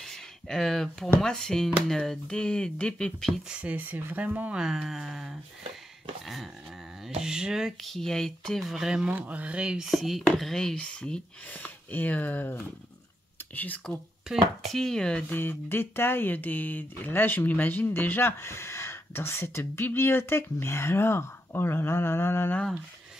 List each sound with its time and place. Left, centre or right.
0.0 s a sound: centre
1.2 s speech: centre
3.4 s speech: centre
4.6 s speech: centre
8.6 s speech: centre
9.8 s speech: centre; by 12.6 s left
13.9 s speech: centre
15.3 s speech: left